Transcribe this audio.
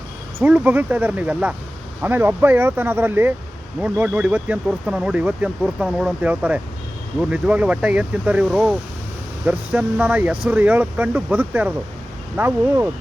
ಸುಳ್ಳು ಬಗಳ್ತಾ ಇದ್ದಾರೆ ನೀವೆಲ್ಲ. ಆಮೇಲೆ ಒಬ್ಬ ಹೇಳ್ತಾನೆ ಅದರಲ್ಲಿ, ನೋಡಿ ನೋಡಿ ನೋಡಿ ಇವತ್ತೇನು ತೋರಿಸ್ತಾನ ನೋಡಿ, ಇವತ್ತೇನು ತೋರಿಸ್ತಾನ ನೋಡು ಅಂತ ಹೇಳ್ತಾರೆ. ಇವ್ರು ನಿಜವಾಗ್ಲೂ ಹೊಟ್ಟೆ ಏನು ತಿಂತಾರೆ ಇವರು? ದರ್ಶನನ ಹೆಸರು ಹೇಳ್ಕೊಂಡು ಬದುಕ್ತಾ ಇರೋದು ನಾವು.